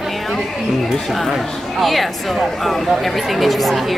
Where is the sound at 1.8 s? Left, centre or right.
Centre.